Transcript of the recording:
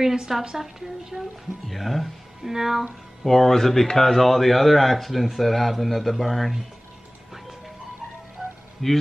Stops after the jump? Yeah. No. Or was it because all the other accidents that happened at the barn? What?